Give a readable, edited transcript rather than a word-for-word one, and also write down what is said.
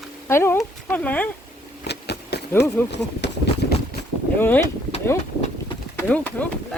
ไปหนูถอยมา เร็วเร็ว เร็วเลยเร็ว เร็วเร็ว